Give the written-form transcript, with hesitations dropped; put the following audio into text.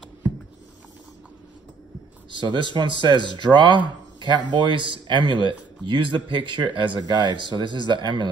So this one says, draw Catboy's amulet. Use the picture as a guide. So this is the amulet.